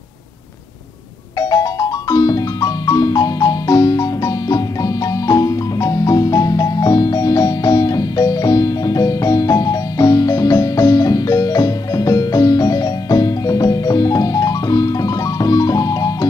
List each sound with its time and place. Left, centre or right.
1.4 s music: left